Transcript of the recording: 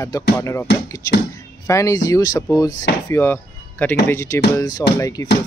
At the corner of the kitchen. Fan is used, suppose if you are cutting vegetables or like if you're